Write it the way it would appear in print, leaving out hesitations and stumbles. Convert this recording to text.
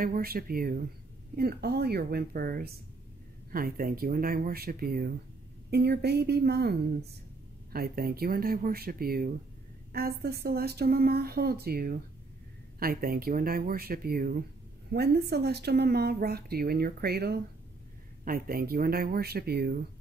I worship you in all your whimpers. I thank you and I worship you in your baby moans. I thank you and I worship you as the Celestial Mama holds you. I thank you and I worship you when the Celestial Mama rocked you in your cradle. I thank you and I worship you.